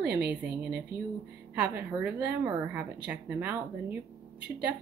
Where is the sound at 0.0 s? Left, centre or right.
Right.